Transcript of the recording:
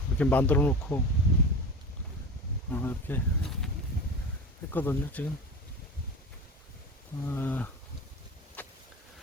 이렇게 만들어 놓고 이렇게 했거든요, 지금.